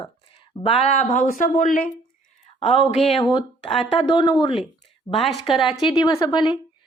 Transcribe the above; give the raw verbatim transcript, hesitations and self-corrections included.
बाळा भाऊस बोलले. अवघे होत आता दोन उरले, भास्कराचे दिवस भले.